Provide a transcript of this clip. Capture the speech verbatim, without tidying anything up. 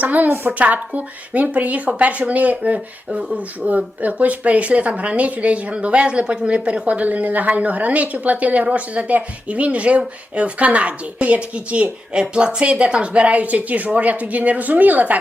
Самому початку він приїхав, перше вони е, в- в- якось перейшли там границю, десь їх там довезли, потім вони переходили нелегально границю, платили гроші за те, і він жив е, в Канаді. Є такі ті е, плаци, де там збираються ті ж, я тоді не розуміла так.